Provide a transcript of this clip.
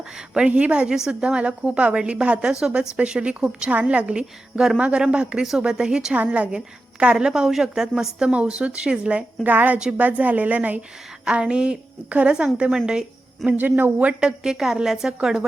पण ही भाजीसुद्धा मला खूप आवडली. भातासोबत स्पेशली खूप छान लागली, गरमागरम भाकरीसोबतही छान लागेल. कारलं पाहू शकतात, मस्त मौसूद शिजलं आहे, गाळ अजिबात झालेलं नाही. आणि खरं सांगते मंडळी, म्हणजे 90% कारल्याचा कडवट.